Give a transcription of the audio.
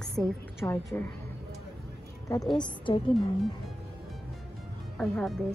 MagSafe charger. That is 39. I have this.